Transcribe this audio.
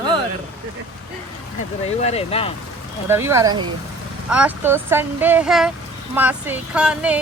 आज रविवार आहे ना. रविवार आहे. आज तो संडे है, मासे खाने.